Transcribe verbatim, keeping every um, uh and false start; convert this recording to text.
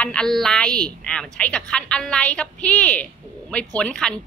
คันอะไรอ่ามันใช้กับคันอะไรครับพี่โอ้ไม่พ้นคัน